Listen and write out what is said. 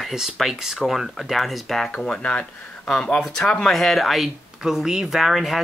His spikes going down his back and whatnot. Off the top of my head, I believe Varan has